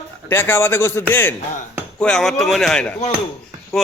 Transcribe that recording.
টাকা বাদে গোস্ত দেন? হ্যাঁ। কই, আমার তো মনে হয় না। তোমারও দেবো।